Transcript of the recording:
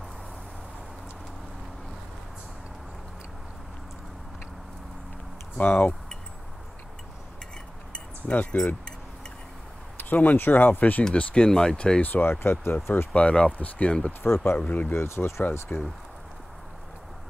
Wow, that's good. So I'm unsure how fishy the skin might taste, so I cut the first bite off the skin, but the first bite was really good, so let's try the skin.